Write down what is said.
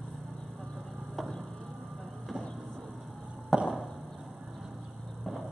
Tá podendo ver aqui, vai.